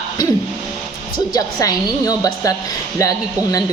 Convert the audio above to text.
Zodiac sign ninyo, basta't lagi pong nandun.